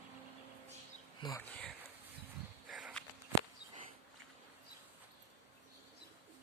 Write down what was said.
No nie.